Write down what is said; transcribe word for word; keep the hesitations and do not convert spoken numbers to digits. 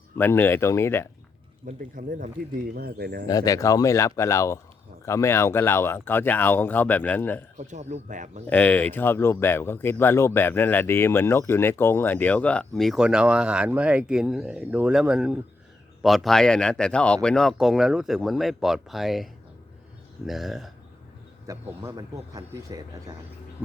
มันเหนื่อยตรงนี้แหละ มันเป็นคำแนะนำที่ดีมากเลยนะ นะแต่เขาไม่รับกับเรา เขาไม่เอากับเราอ่ะเขาจะเอาของเขาแบบนั้นนะ เขาชอบรูปแบบมั้ง เออชอบรูปแบบเขาคิดว่ารูปแบบนั่นแหละดีเหมือนนกอยู่ในกรงอ่ะเดี๋ยวก็มีคนเอาอาหารมาให้กินดูแล้วมันปลอดภัยอ่ะนะแต่ถ้าออกไปนอกกรงแล้วรู้สึกมันไม่ปลอดภัยนะ แต่ผมว่ามันพวกพันธุ์พิเศษอาจารย์